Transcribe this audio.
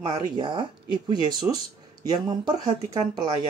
Maria, ibu Yesus, yang memperhatikan pelayan.